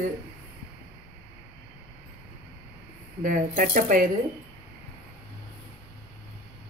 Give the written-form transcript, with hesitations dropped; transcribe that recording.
இந்த தட்டைப்பயிறு.